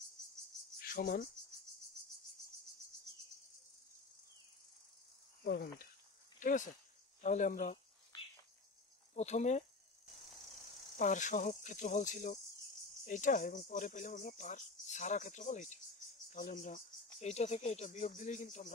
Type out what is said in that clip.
সমান বর্গমিটার। ঠিক আছে, তাহলে আমরা প্রথমে পার সহ ক্ষেত্রফল ছিল এইটা এবং পরে পেলাম আমরা পার ছাড়া ক্ষেত্রফল এইটা। তাহলে আমরা এইটা থেকে এটা বিয়োগ দিলেই কিন্তু আমরা